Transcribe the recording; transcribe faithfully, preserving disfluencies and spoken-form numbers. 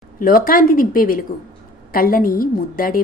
లోకాన్ని నింపే వెలుగు, కళ్ళని ముద్దాడే.